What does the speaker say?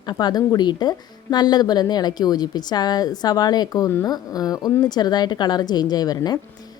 അപ്പോൾ അതും കൂടിയിട്ട് നല്ലതുപോലെ ഒന്ന് ഇളക്കി യോജിപ്പിച്ച് ആ സവാളയൊക്കെ ഒന്ന് ചെറുതായിട്ട് കളർ ചേഞ്ചായി വരണേ.